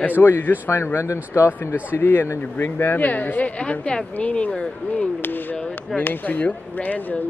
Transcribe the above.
And so what, you just find random stuff in the city and then you bring them? and you just Yeah, it has to have meaning to me though. It's not just like meaning to you? Random.